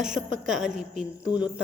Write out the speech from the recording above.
Sa pagkaalipin dulot.